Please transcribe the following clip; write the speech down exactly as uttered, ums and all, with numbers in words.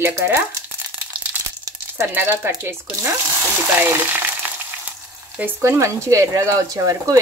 జీలకర్ర, సన్నగా కట్ చేసుకున్న ఉల్లిపాయలు వేసుకొని మంచిగా ఎర్రగా వచ్చే వరకు.